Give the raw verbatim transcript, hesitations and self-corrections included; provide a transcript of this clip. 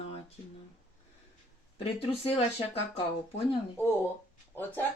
Притрусила ще какао, поняли? О, оце.